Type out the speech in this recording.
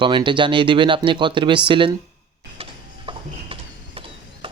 কমেন্টে জানিয়ে দিবেন আপনি কত বেচছিলেন।